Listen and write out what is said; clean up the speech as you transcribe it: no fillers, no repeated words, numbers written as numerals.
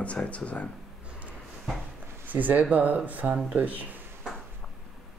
Zeit zu sein. Sie selber fahren durch.